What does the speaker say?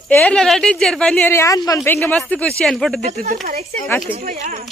ಏರ್ಲ ready ಇಜ್ಜೆರ್ ಬನ್ನಿಯರ್ ಯಾನ್ ಪನ್ಪ ಎಂಗ ಮಸ್ತ್ ಖುಷಿ ಅನ್ ಫೋಟೋ ದಿಟ್ಟದ್ದು. ಆತೆ.